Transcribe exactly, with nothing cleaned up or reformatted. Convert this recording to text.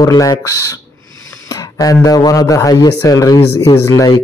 Lakhs, and the one of the highest salaries is like.